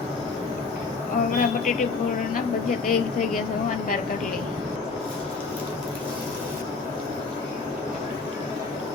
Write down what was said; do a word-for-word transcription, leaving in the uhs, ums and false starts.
હમણાં બટેટી પૂરીના ભજીયા તૈયાર થઈ ગયા છે. હું આને બહાર કાઢી લઈ.